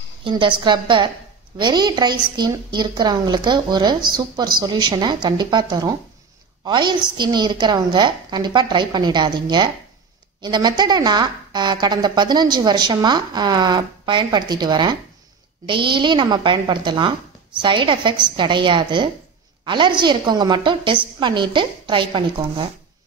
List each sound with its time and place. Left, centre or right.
0.2 s a woman's voice: centre